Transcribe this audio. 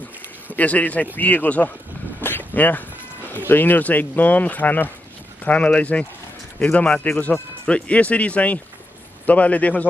यसरी चाहिँ पिएको छ यहाँ। र यिनीहरू चाहिँ एकदम खानलाई चाहिँ एकदम आत्तिएको छ। र यसरी चाहिँ तपाईहरुले देख्न।